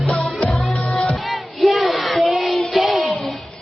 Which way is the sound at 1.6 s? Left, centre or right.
Centre.